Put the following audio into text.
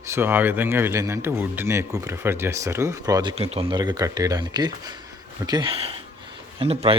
So ఆ విధంగా వీళ్ళు ఏంటంటే వుడ్ని ఎక్కువ ప్రిఫర్ చేస్తారు ప్రాజెక్ట్ని తొందరగా కట్టేయడానికి. Okay, and price.